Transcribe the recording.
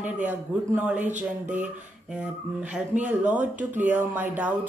They are good knowledge and they help me a lot to clear my doubts.